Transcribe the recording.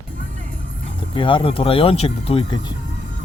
Такый гарный то райончик, де туйкать.